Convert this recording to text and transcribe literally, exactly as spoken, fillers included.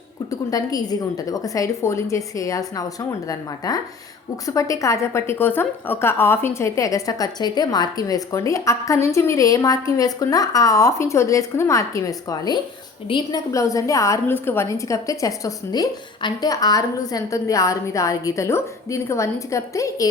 కుట్టుకుంటానికి ఈజీగా ఉంటుంది. ఒక సైడ్ ఫోల్డింగ్ చేసి చేయాల్సిన అవసరం ఉండదన్నమాట. ఉక్సు పట్టి కాజా పట్టి కోసం ఒక హాఫ్ ఇంచ్ అయితే ఎగస్ట్రా ఖర్చు అయితే మార్కింగ్ వేసుకోండి. అక్కడ నుంచి మీరు ఏ మార్కింగ్ వేసుకున్నా ఆ హాఫ్ ఇంచ్ వదిలేసుకుని మార్కింగ్ వేసుకోవాలి. Deep neck blouse అండి, ఆర్మ్ లూజ్కి వన్ ఇంచ్ కప్పితే చెస్ట్ వస్తుంది. అంటే ఆర్మ్ లూజ్ ఎంత ఉంది, ఆరు మీద ఆరు గీతలు, దీనికి వన్ ఇంచ్ కప్పితే.